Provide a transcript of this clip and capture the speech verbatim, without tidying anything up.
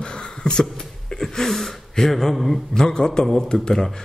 そう。え、な、なんかあったのって言ったら。